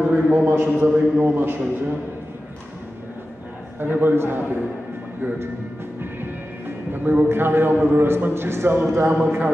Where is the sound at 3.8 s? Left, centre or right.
Right.